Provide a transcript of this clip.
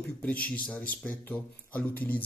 Più precisa rispetto all'utilizzo.